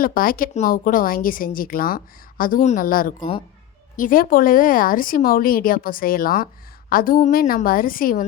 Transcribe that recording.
இல்லை பாக்கெட் மாவு கூட வாங்கி செஞ்சுக்கலாம், அதுவும் நல்லாயிருக்கும். இதே போலவே அரிசி மாவுலேயும் இடியாப்பம் செய்யலாம். அதுவுமே நம்ம அரிசி.